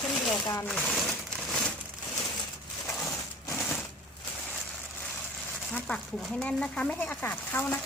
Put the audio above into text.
ช่นเดียวกัน มาปักถุงให้แน่นนะคะ ไม่ให้อากาศเข้านะ